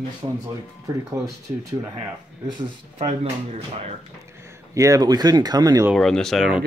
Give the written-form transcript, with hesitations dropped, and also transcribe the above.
This one's like pretty close to 2.5. This is 5 millimeters higher. Yeah, but we couldn't come any lower on this side, I don't